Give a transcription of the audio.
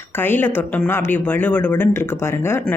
கையில் தொட்டோம்னா அப்படியே வலுவலுவலுன்னு இருக்குது பாருங்கள்.